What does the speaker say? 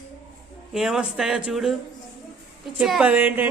ఏమొస్తాయో చూడు, చెప్పవేంటంటే.